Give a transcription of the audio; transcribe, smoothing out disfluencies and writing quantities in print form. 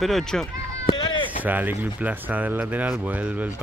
Perocho. Sale Club Plaza del lateral, vuelve el